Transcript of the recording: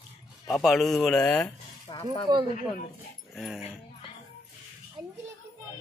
பாப்பா அழுகுது போல. பாப்பா தூக்கம் வந்துருச்சு. ஆ.